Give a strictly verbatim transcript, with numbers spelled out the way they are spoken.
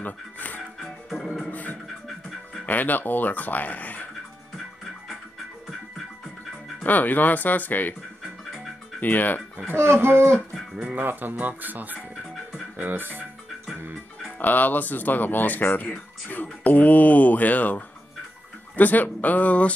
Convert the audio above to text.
And the older clan. Oh, you don't have Sasuke. Yeah. Uh-huh. You're not unlock Sasuke. Unless, hmm. Uh, unless it's like a bonus character. Oh, hell. This hit, uh, let's.